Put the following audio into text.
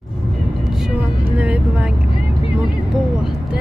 Så nu är vi på väg mot båten.